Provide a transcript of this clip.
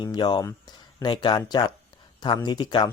ยินยอมในการจัดทำนิติกรรม